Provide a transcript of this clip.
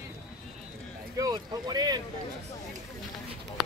Let's go. Let's put one in.